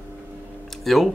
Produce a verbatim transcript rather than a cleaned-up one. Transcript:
Jo.